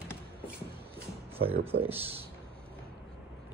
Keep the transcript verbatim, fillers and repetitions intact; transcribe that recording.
Fireplace.